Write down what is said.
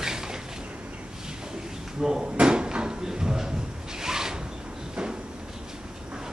No.